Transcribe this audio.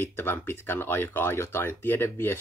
Riittävän pitkän aikaa jotain.